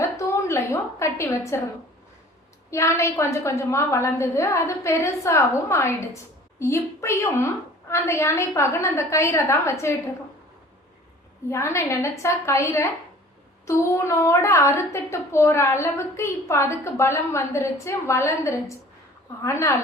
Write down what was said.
தூண்லையும் கட்டி வச்சிருந்தோம். யானை கொஞ்சம் கொஞ்சமா வளர்ந்தது, அது பெருசாவும் ஆயிடுச்சு. இப்பயும் அந்த யானை பாகன் அந்த கயிறை தான் வச்சுக்கிட்டு இருக்கான். யானை நினைச்சா கயிறை தூணோட அறுத்துட்டு போற அளவுக்கு இப்ப அதுக்கு பலம் வந்துருச்சு, வளர்ந்துருச்சு. ஆனாலும்